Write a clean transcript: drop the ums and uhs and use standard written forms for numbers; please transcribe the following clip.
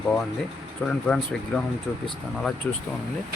బాగుంది. చూడండి ఫ్రెండ్స్, విగ్రహం చూపిస్తాను, అలా చూస్తూ ఉండండి.